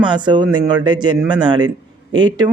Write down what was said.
മാസവും നിങ്ങളുടെ ജന്മനാളിൽ ഏറ്റവും.